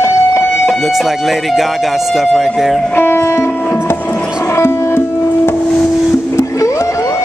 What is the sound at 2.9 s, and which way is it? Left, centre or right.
Music, left.